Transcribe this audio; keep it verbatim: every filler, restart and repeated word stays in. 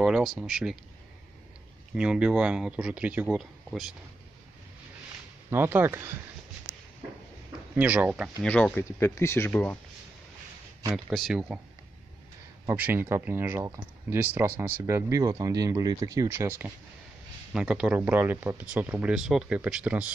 Валялся, нашли. Неубиваемый, вот уже третий год косит. Ну а так, не жалко. Не жалко эти пять тысяч было на эту косилку. Вообще ни капли не жалко. десять раз она себя отбила, там в день были и такие участки, на которых брали по пятьсот рублей сотка и по четырнадцать.